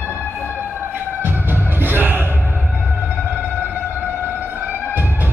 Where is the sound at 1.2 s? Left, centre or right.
Right.